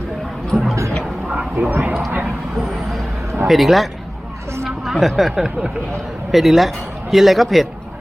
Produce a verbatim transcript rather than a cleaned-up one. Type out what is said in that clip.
เผ็ดอีกแล้ว เผ็ดอีกแล้ว กินอะไรก็เผ็ด